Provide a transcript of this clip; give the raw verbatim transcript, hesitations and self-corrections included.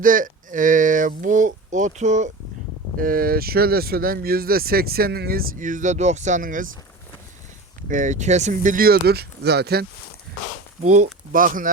De e, bu otu e, şöyle söyleyeyim, yüzde sekseniniz, yüzde doksanınız e, kesin biliyordur zaten. Bu bakın.